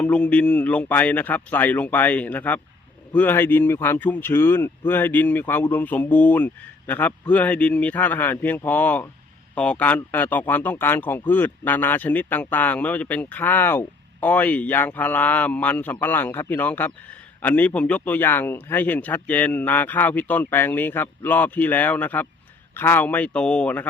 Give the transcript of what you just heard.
ำรุงดินลงไปนะครับ ใส่ลงไปนะครับ เพื่อให้ดินมีความชุ่มชื้น เพื่อให้ดินมีความอุดมสมบูรณ์นะครับ เพื่อให้ดินมีธาตุอาหารเพียงพอต่อความต้องการของพืชนานาชนิดต่างๆ ไม่ว่าจะเป็นข้าว อ้อย ยางพารา มันสำปะหลังครับพี่น้องครับ อันนี้ผมยกตัวอย่างให้เห็นชัดเจนนาข้าวพี่ต้นแปลงนี้ครับ รอบที่แล้วนะครับ ข้าวไม่โตนะครับ